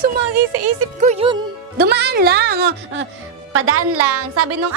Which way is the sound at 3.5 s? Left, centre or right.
Right.